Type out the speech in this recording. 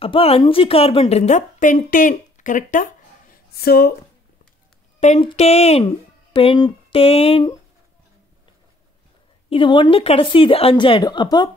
அப்போ 5 கார்பன் இருந்தால் பென்டேன், கரெக்டாக? So pentane, pentane இது 1 கடைசி இது 5 ஆகிடும். அப்போ